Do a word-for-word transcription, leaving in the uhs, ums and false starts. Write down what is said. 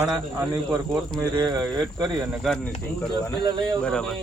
આની ઉપર કોથમીર એડ કરી અને ગાર્નિશિંગ કરવાના. બરાબર.